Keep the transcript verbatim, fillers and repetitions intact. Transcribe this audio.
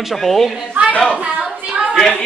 Punch a hole? I don't.